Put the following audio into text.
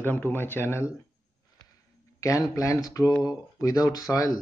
Welcome to my channel. Can plants grow without soil?